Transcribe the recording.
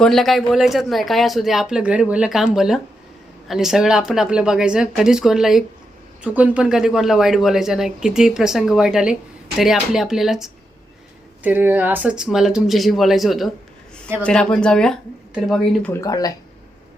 कोणाला काही बोलायचंच नाही. काय असू दे, आपलं घर भलं, काम भलं आणि सगळं आपण आपलं बघायचं. कधीच कोणाला एक चुकून पण कधी कोणाला वाईट बोलायचं नाही. किती प्रसंग वाईट आले तरी आपले आपल्यालाच. तर असंच मला तुमच्याशी बोलायचं होतं. तर आपण जाऊया. तर बघा, हिने फुल काढलाय.